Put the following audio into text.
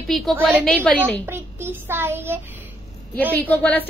Peacock वाले नहीं परी, नहीं। प्रीति सा ये। ये पीकॉक वाला।